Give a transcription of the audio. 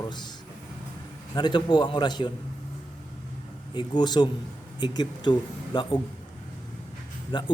Narito po ang orasyon. Ego sum Egipto laog.